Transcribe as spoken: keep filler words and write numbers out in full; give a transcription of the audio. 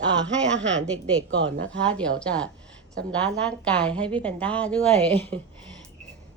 ให้อาหารเด็กๆก่อนนะคะ เดี๋ยวจะชำระร่างกายให้พี่แพนด้าด้วย